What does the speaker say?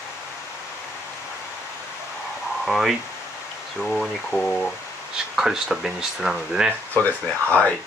はい、非常にこうしっかりした紅質なのでね。そうですね。はい。